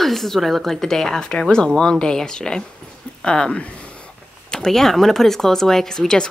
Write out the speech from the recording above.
This is what I look like the day after. It was a long day yesterday. But yeah, I'm gonna put his clothes away because we just